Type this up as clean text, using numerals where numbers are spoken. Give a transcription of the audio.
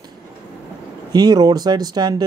ഈ road side stand.